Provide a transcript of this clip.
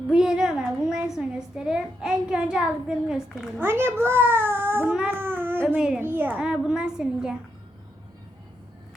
Bu yeni Ömer. Bunu en son gösterelim. En önce aldıklarımı gösterelim. Anne bu. Bunlar Ömer'in. Ömer, bunlar senin, gel.